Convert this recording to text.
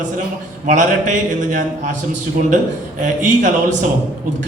മത്സരം വളരട്ടെ എന്ന് ഞാൻ ആശംസിച്ചുകൊണ്ട് ഈ കലോത്സവം.